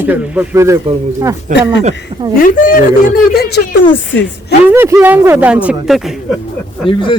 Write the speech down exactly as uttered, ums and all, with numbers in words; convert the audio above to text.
Bak böyle yapalım o zaman. Tamam. Nereden ya, nereden çıktınız siz? Biz de piyangodan çıktık. Ne güzel.